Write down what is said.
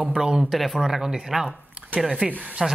Compro un teléfono reacondicionado. Quiero decir, o sea,